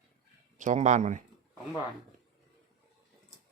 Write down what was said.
สองบานมานี่ สองบาน